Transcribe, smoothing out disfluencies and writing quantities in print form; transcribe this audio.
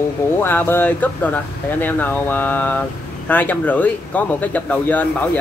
Của AB cúp rồi nè, thì anh em nào mà 250 có một cái chụp đầu dên bảo vệ.